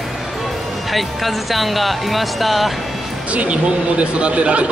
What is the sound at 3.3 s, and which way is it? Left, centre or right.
Speech, right.